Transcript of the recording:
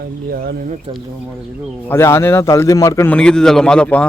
ಅಲ್ಲಿ ಆನೆನ ತಲೆದು ಮಾಡೋದು. ಅದೇ ಆನೆನ ತಲೆದಿ ಮಾಡ್ಕೊಂಡು ಮನಗಿದ್ದಿದ್ದಲ್ವ ಮಾದಪ್ಪ?